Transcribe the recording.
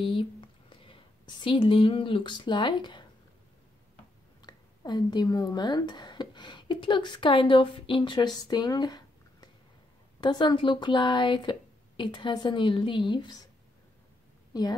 The seedling looks like at the moment. It looks kind of interesting. Doesn't look like it has any leaves yet.